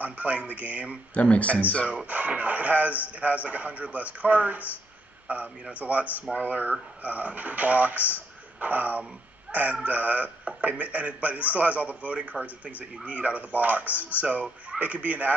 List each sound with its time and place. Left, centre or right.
0.0 s a man's voice: right
1.1 s speech: left
2.0 s a man's voice: right